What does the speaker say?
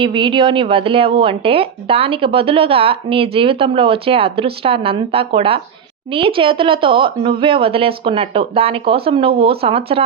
ఈ వీడియోని వదిలేవు అంటే దానికి బదులుగా నీ జీవితంలో వచ్చే అదృష్టాన్నంతా కూడా నీ చేతులతో నువ్వే వదిలేసుకున్నట్టు. దానికోసం నువ్వు సంవత్సరాలు.